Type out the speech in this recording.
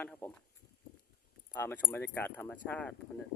ครับผม พามาชมบรรยากาศธรรมชาติ